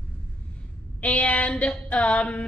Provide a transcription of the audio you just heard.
And